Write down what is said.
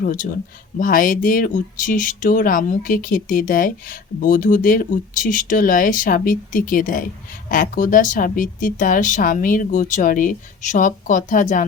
ভোজন। ভাইদের উচ্ছিষ্ট রামুকে খেতে দেয়, বধূদের উচ্ছিষ্ট লয়ে সাবিত্রীকে দেয়। একদা সাবিত্রী তার স্বামীর গোচরে সব কথা।